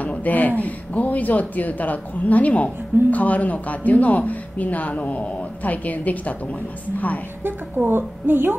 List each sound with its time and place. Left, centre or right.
0.0 s a sound: left
0.6 s a woman's voice: left
7.4 s a woman's voice: right